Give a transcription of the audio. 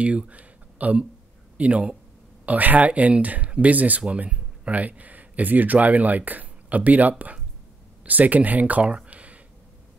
You a high-end businesswoman, right? If you're driving like a beat up second-hand car,